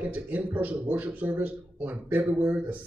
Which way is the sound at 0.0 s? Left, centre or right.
Right.